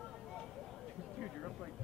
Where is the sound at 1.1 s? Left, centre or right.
Centre.